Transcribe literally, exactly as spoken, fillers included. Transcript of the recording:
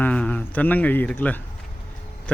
தென்னங்கை இருக்குல்ல.